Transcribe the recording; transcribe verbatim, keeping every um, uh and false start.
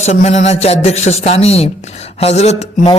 संमेलनाच्या अध्यक्षस्थानी हजरत.